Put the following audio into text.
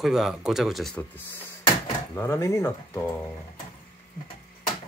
これはごちゃごちゃしとってです。斜めになった。